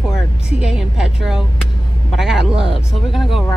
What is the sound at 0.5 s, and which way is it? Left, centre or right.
A woman's voice, centre.